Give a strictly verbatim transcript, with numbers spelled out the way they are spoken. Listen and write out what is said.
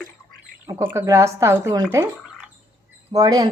ఒక్కొక్క గ్లాస్ తాగుతూ ఉంటే బాడీ.